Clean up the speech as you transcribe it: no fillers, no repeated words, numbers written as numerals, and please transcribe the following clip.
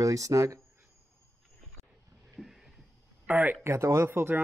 Really snug. All right, got the oil filter